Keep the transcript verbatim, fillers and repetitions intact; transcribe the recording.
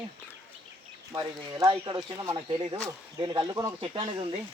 మరి ఇది ఎలా ఇక్కడ వచ్చిందో మనకు తెలీదు. దీనికి అల్లుకొని ఒక చెట్టు అనేది ఉంది.